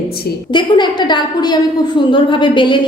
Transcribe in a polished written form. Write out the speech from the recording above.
নিচ্ছি। দেখুন, একটা ডালপুরি আমি খুব সুন্দরভাবে বেলে।